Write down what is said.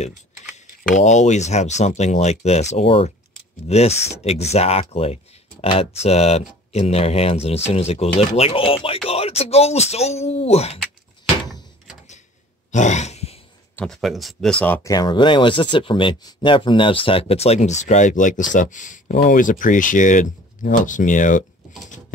Will always have something like this, or this exactly, at in their hands. And as soon as it goes up, like, oh my god, it's a ghost! Oh! I have to put this off camera. But anyways, that's it for me. Now from Nev's Tech Bits, like and subscribe, like the stuff. Always appreciated. It helps me out.